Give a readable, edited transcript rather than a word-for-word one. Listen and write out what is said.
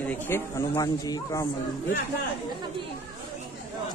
देखिए हनुमान जी का मंदिर।